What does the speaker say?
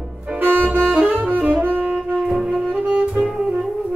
(no speech)